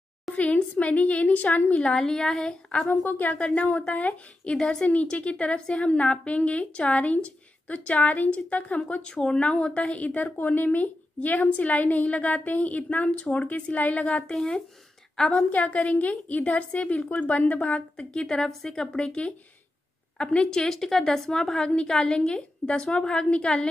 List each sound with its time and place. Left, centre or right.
0.4 s a woman's voice: left
1.8 s a woman's voice: left
2.9 s a woman's voice: left
3.3 s a woman's voice: left
4.5 s a woman's voice: centre; by 8.7 s left
8.7 s a woman's voice: left
14.2 s a woman's voice: centre
15.5 s a woman's voice: left
17.9 s a woman's voice: centre
20.2 s a woman's voice: left